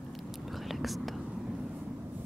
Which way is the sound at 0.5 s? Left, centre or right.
Centre.